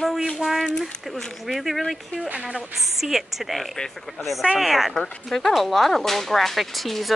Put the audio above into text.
One that was really, really cute, and I don't see it today. Basically, they have a Sad. They've got a lot of little graphic tees.